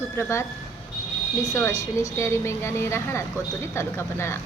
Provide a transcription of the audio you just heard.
सुप्रभात. मी सौ अश्विनी श्रीहरी मेंगाने, राहणार कोतोली, तालुका पन्हाळा.